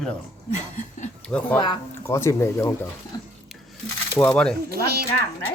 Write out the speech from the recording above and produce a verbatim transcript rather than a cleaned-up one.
พี่น้อง เออขอขอชิมหน่อยเดี๋ยวของเจ้า ครัวบ่เนี่ย หรือว่าก้างได้.